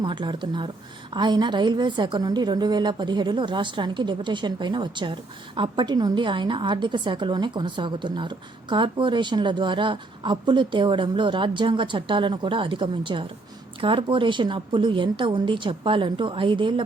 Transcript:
మాట్లాడుతున్నారు. ఆయన రైల్వే శాఖ నుండి 2017లో రాష్ట్రానికి డెప్యుటేషన్ పైన వచ్చారు. అప్పటి నుండి ఆయన ఆర్థిక శాఖలోనే కొనసాగుతున్నారు. కార్పొరేషన్ల ద్వారా అప్పులు తేవడంలో రాజ్యాంగ చట్టాలను కూడా అధిగమించారు. కార్పొరేషన్ అప్పులు ఎంత ఉంది చెప్పాలంటూ 5 ఏళ్ల.